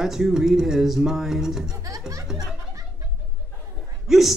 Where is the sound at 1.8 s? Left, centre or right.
Right.